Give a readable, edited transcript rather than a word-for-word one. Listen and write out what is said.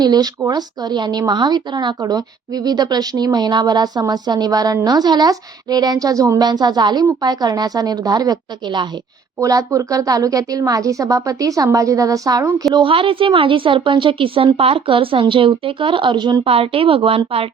निलेश कोळसकर यांनी महावितरणाकडून विविध प्रश्नी महिनाभरात समस्या निवारण न झाल्यास रेड्यांच्या झोंब्यांचा जालीम उपाय करण्याचा निर्धार व्यक्त केला आहे. पोलादपूरकर तालुक्यातील माजी सभापती संभाजीदादा साळुंखे, लोहारेचे माजी सरपंच किसन पारकर, संजय उतेकर, अर्जुन पार्टे, भगवान पार्टे.